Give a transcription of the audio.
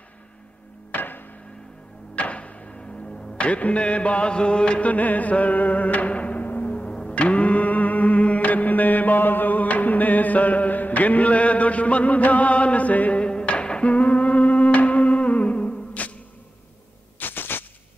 इतने बाजू इतने सर, इतने बाजू इतने सर, गिन ले दुश्मन ध्यान से।